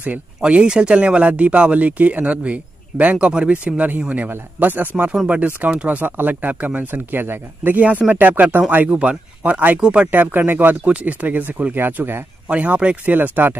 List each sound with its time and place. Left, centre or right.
0.4 s speech: centre
4.3 s speech: right
6.9 s speech: right
8.8 s speech: right
9.8 s speech: centre
10.1 s speech: right
10.8 s speech: right
11.8 s speech: right
12.4 s speech: right
13.1 s speech: right